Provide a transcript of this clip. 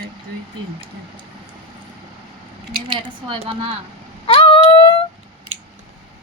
1 2 3। এবার একটা ছয় বানা।